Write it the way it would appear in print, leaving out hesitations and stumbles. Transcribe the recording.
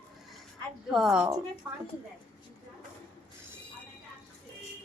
Wow.